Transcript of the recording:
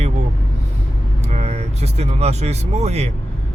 Ліву частину нашої смуги.